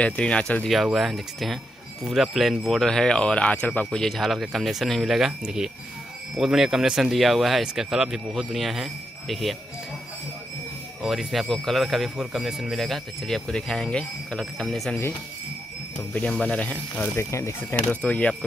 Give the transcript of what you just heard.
बेहतरीन आंचल दिया हुआ है, देख सकते हैं पूरा प्लेन बॉर्डर है और आंचल पर आपको ये झालर का कॉम्बिनेशन नहीं मिलेगा। देखिए बहुत बढ़िया कॉम्बिनेशन दिया हुआ है, इसका कलर भी बहुत बढ़िया है। देखिए और इसमें आपको कलर का भी फुल कॉम्बिनेशन मिलेगा। तो चलिए आपको दिखाएंगे कलर का कॉम्बिनेशन भी, तो वीडियो में बने रहें और देखें। देख सकते हैं दोस्तों ये आपको।